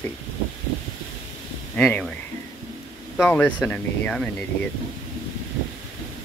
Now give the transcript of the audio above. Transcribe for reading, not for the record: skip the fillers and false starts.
Anyway, don't listen to me. I'm an idiot.